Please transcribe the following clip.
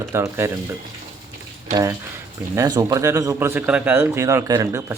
ആൾക്കാരുണ്ട്. പിന്നെ super ചാറ്റും super സ്റ്റിക്കറൊക്കെ അത് ചെയ്ത ആൾക്കാരുണ്ട്.